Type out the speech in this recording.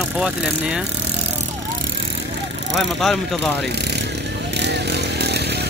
القوات الأمنية، وهاي مطالب المتظاهرين.